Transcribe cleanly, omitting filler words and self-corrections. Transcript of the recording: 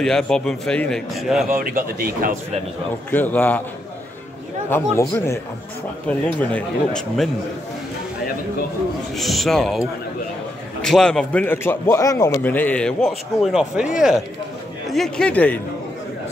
Yeah, Bob and Phoenix, yeah. I've already got the decals for them as well. Look at that. I'm loving it. I'm proper loving it. It looks mint. I haven't got. So, Clem, I've been to Clem. What? Hang on a minute here. What's going off here? Are you kidding?